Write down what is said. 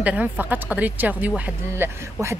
درهم فقط تقدري تاخدي واحد.